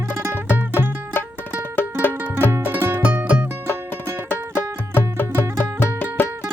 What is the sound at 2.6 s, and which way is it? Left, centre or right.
Music, right.